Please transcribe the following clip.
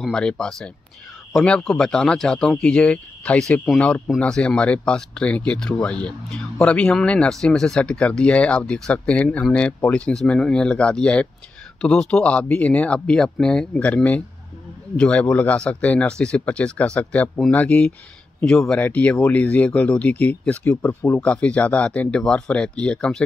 हमारे पास है। और मैं आपको बताना चाहता हूँ कि ये थाई से पूना और पूना से हमारे पास ट्रेन के थ्रू आई है। और अभी हमने नर्सरी में से सेट कर दिया है, आप देख सकते हैं हमने पॉलीथीन में इन्हें लगा दिया है। तो दोस्तों आप भी इन्हें आप भी अपने घर में जो है वो लगा सकते हैं, नर्सरी से परचेज़ कर सकते हैं। आप पूना की जो वैरायटी है वो लीजिए गुलदाउदी की, जिसके ऊपर फूल काफ़ी ज़्यादा आते हैं, डिवार्फ रहती है, कम से।